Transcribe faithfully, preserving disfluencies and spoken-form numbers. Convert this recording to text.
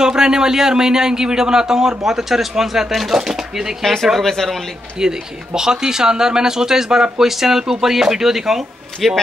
Shop रहने वाली है, हर महीने इनकी वीडियो बनाता हूँ और बहुत अच्छा रिस्पॉन्स रहता है इनका। ये देखिए एक और, पैंसठ रुपये सर ओनली। ये देखिए बहुत ही शानदार। मैंने सोचा इस बार आपको इस चैनल पे ऊपर ये वीडियो दिखाऊं। ये।